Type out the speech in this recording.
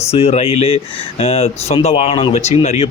ரயில், சொந்த வாகனங்கள் வச்சு நிறைய.